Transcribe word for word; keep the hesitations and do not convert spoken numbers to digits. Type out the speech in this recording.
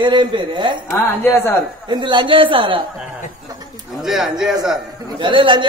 పేరేం పేరే? అంజయ్య సార్. ఏంది లంజయ్య సారా? అంజయ్య అంజయ్య సార్. అదే లంజయ్య.